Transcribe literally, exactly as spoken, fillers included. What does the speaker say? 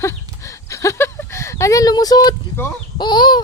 Ayan, lumusot. Dito? Oo.